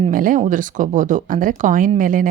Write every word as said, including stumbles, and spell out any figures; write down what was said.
ಮೇಲೆ ಉದುರಿಸ್ಕೋಬೋದು. ಅಂದರೆ ಕಾಯಿನ್ ಮೇಲೆ.